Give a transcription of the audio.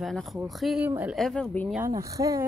ואנחנו הולכים אל עבר בניין אחר.